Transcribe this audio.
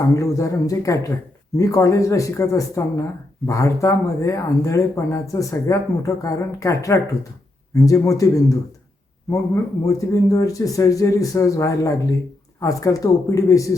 चांगलं उदाहरण म्हणजे कॅटरॅक्ट. मी कॉलेजला शिकत असताना भारतामध्ये आंधळेपणाचं सगळ्यात मोठं कारण कॅटरॅक्ट होतं, म्हणजे मोतीबिंदू होतं. मग मोतीबिंदूवरची सर्जरी सहज व्हायला लागली. आजकाल तर OPD basis.